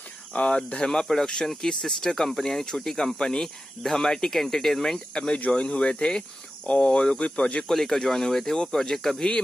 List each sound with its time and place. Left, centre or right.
0.3 s speech: left
7.6 s speech: centre